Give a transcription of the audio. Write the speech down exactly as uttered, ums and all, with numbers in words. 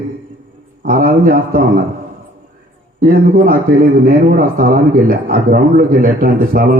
ఆరాధన చేస్తా ఉన్నారు. ఎందుకో నాకు తెలియదు, నేను కూడా ఆ స్థలానికి వెళ్ళా, ఆ గ్రౌండ్లోకి వెళ్ళి ఎట్లాంటి స్థలం.